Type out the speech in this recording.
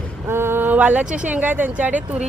वालाच्या शेंगा आहे त्यांच्याकडे, तुरी.